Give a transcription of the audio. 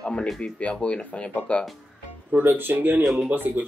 Ama ni vipi ambayo inafanya mpaka Production gani ya Mombasa iko?